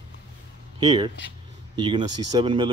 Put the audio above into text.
Here, you're gonna see 7 mm.